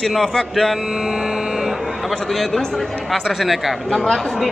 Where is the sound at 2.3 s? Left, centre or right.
Centre.